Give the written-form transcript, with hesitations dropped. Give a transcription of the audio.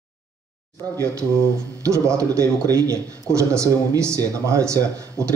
Справді, от, дуже багато людей в Україні, кожен на своєму місці, намагається утримати.